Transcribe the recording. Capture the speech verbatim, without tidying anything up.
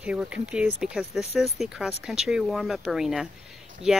Okay, we're confused because this is the cross-country warm-up arena, yet